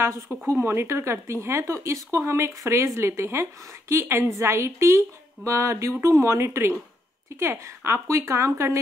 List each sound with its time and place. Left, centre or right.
0.6 s a woman's voice: right